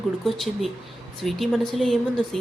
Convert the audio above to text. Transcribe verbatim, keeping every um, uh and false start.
గుడికొచ్చింది. Sweety మనసులో ఏముందో.